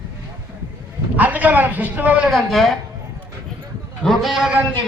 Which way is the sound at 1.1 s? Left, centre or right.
Centre.